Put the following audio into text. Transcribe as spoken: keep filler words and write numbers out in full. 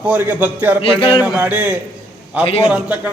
ಅಪ್ಪವರಿಗೆ ಭಕ್ತಿ ಅರ್ಪಣೆಯನ್ನ ಮಾಡಿ ಅಪ್ಪವರ ಅಂತಃಕರಣ.